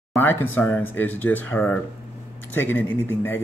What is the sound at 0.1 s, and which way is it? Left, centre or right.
A man's voice, left.